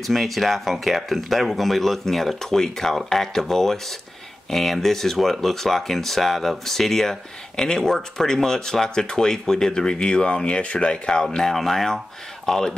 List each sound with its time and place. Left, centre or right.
0.0 s speech: centre
11.3 s speech: centre